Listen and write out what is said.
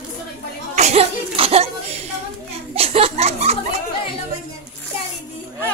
Jollibee.